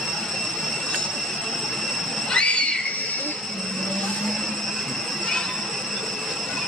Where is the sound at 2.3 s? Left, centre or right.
Left.